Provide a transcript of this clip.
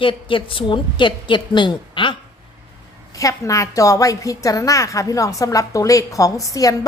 770 771 อ่ะ แคปหน้าจอไว้พิจารณาค่ะพี่น้องสำหรับตัวเลขของเซียน